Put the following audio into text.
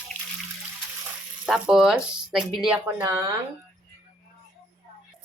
Tapos, nagbili ako ng